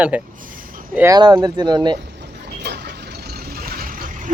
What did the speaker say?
யானை வந்துருச்சுன்னு ஒன்று.